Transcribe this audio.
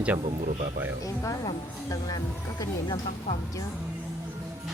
한번 물어봐봐요. Em có từng làm, có kinh nghiệm làm văn phòng chưa?